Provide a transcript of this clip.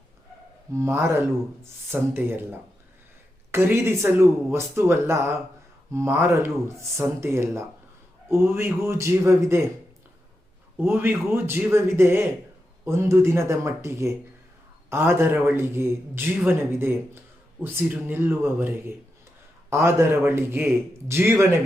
ಮಾರಲು ಸಂತೆಯಲ್ಲ, ಖರೀದಿಸಲು ವಸ್ತುವಲ್ಲ, ಮಾರಲು ಸಂತೆಯಲ್ಲ. ಹೂವಿಗೂ ಜೀವವಿದೆ, ಹೂವಿಗೂ ಜೀವವಿದೆ ಒಂದು ದಿನದ ಮಟ್ಟಿಗೆ. ಆದರವಳಿಗೆ ಜೀವನವಿದೆ ಉಸಿರು ನಿಲ್ಲುವವರೆಗೆ. ಆದರವಳಿಗೆ ಜೀವನವಿದೆ.